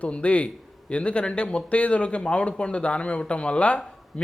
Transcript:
ఎందుకనంటే ముత్తైదులకి మామిడి పండు దానం ఇవ్వటం వల్ల.